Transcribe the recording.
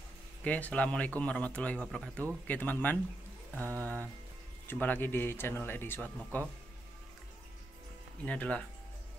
Oke, assalamualaikum warahmatullahi wabarakatuh. Oke teman-teman, jumpa lagi di channel Edi Suatmoko. Ini adalah